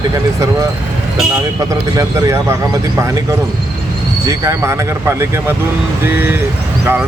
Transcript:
ठिकाणी सर्व त्यांना आम्ही पत्र दिल्यानंतर या भागामध्ये पाहणी करून जी काय महानगरपालिकेमधून जी गार्डन.